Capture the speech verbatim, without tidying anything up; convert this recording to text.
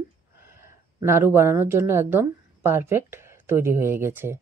নাড়ু বানানোর জন্য একদম পারফেক্ট তৈরি হয়ে গেছে।